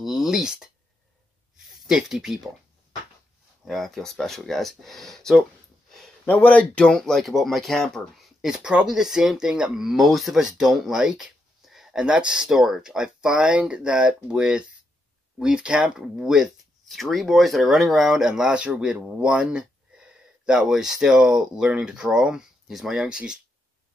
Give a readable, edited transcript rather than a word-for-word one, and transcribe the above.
Least 50 people. Yeah, I feel special, guys. So, now what I don't like about my camper is probably the same thing that most of us don't like, and that's storage. I find that we've camped with three boys that are running around, and last year we had one that was still learning to crawl. He's my youngest. He's